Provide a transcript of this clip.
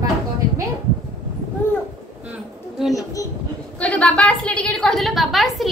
ବାବାଙ୍କ ହେଲମେଟ ଧୁନୁ କହିଦେ। ବାବା ଆସିଲେ ଟିକେ କହିଦେଲେ, ବାବା ଆସିଲେ।